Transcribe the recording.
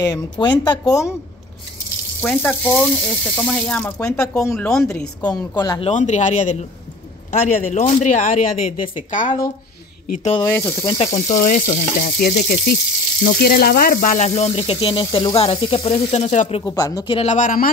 Cuenta con, ¿cómo se llama? Cuenta con laundries, con las laundries, área de laundry, área de secado y todo eso. Se cuenta con todo eso, gente. Así es de que sí. No quiere lavar, va a las laundries que tiene este lugar. Así que por eso usted no se va a preocupar. No quiere lavar a mano.